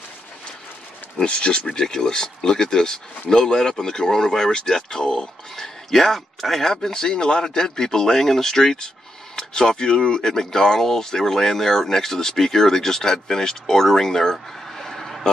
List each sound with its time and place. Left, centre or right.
1.1 s speech: left
1.8 s speech: left
5.6 s a man's voice: centre
6.6 s speech: centre